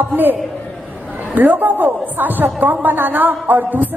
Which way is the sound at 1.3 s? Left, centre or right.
Right.